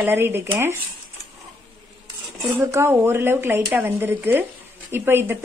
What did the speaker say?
கிளறிடுக்கேன். முருங்கைக்காய் ஓரளவுக்கு லைட்டாக வந்திருக்கு. இப்போ இந்த